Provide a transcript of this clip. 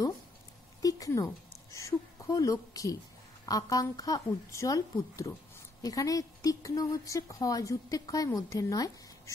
তীক্ষ্ণ সূক্ষ্ম লক্ষ্মী আকাঙ্ক্ষা উজ্জ্বল পুত্র। এখানে তীক্ষ্ণ হচ্ছে যুক্তেক্ষয় মধ্যে নয়।